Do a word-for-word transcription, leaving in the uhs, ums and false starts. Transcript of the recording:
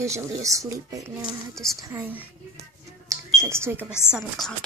Usually asleep right now at this time. She likes to wake up at seven o'clock.